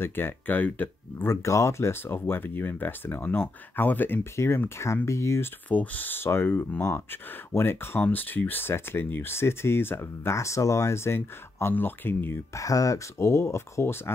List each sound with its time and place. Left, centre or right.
0.0 s speech: left
1.3 s speech: left
5.7 s speech: left
12.5 s speech: left